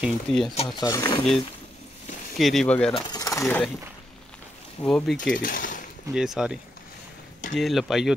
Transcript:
खींचती है साथ साथ। ये केरी वगैरह ये रही, वो भी केरी, ये सारी ये लपाई।